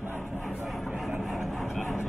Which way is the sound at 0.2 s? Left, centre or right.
Centre.